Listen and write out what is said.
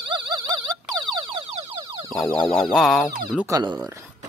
Wow, wow, wow, wow, blue color.